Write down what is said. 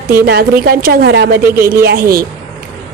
ती नागरिकांच्या घरामध्ये गेली आहे.